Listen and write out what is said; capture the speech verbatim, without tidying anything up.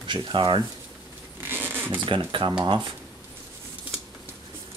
Push it hard, and it's gonna come off.